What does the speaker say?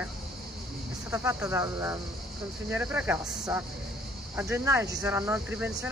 È stata fatta dal consigliere Fracassa. A gennaio ci saranno altri pensionati.